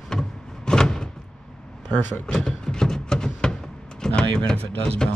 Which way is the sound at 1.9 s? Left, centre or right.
Left.